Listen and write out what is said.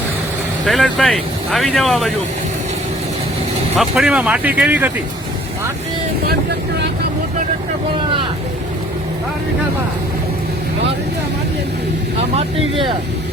શૈલેષભાઈ, આવી જાઓ આ બાજુ. મગફળીમાં માટી કેવી હતી? માટી 5 ટ્રેક્ટર, આખા મોટા ટ્રેક્ટર બોલાના 4 વીઘામાં. આ માટી છે.